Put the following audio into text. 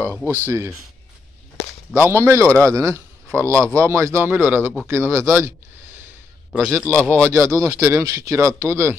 Ou seja, dá uma melhorada, né? Falo lavar, mas dá uma melhorada, porque na verdade, pra gente lavar o radiador, nós teremos que tirar toda